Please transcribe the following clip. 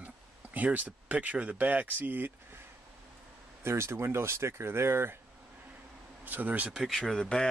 Here's the picture of the back seat. There's the window sticker there. So there's a picture of the back.